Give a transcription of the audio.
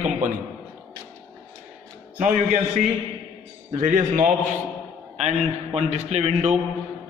Company. Now you can see the various knobs and one display window.